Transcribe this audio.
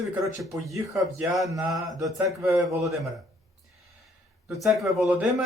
Коротше, поїхав я до церкви Володимира. До церкви Володимира.